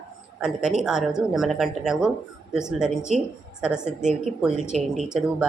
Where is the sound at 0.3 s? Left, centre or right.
Centre.